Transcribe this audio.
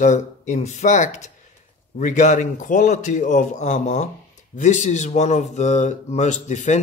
So in fact, regarding quality of armor, this is one of the most defensive.